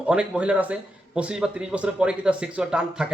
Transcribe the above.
অনেক মহিলার আছে 25 বা 30 বছরের পরে কিন্তু সেক্সুয়াল টান থাকে।